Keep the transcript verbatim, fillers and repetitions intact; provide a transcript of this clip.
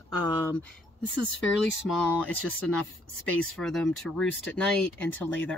Um, this is fairly small. It's just enough space for them to roost at night and to lay their